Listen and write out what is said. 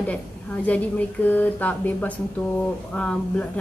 Jadi mereka tak bebas untuk.